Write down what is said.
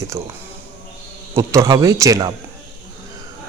উত্তর হবে চেনাব।